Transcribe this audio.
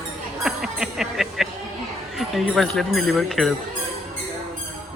ही बसल्यात मिलीवर खेळत.